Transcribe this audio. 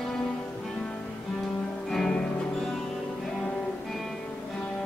(no speech)